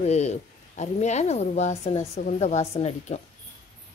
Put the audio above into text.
ஒரு அருமையான ஒரு வாசனை, சுகந்த வாசனை அடிக்கும்.